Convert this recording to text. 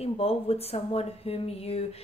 Involved with someone whom you